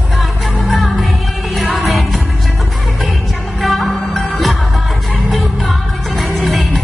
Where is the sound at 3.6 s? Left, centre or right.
Centre.